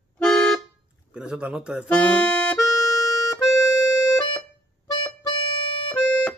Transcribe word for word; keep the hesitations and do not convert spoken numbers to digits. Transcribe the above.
Viene siendo la nota de fa.